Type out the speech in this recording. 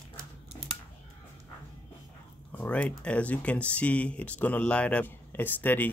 Alright, as you can see, it's gonna light up a steady.